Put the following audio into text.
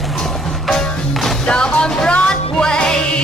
Love on Broadway.